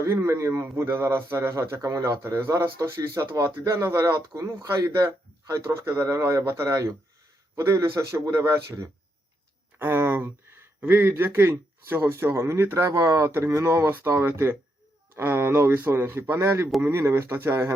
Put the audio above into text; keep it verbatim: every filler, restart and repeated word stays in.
Він мені буде зараз заряджати акумулятори. Зараз сто шістдесят ват іде на зарядку, ну хай іде, хай трошки заряджає батарею. Подивлюся, що буде ввечері. Е, вивід який з цього всього? Мені треба терміново ставити е, нові сонячні панелі, бо мені не вистачає.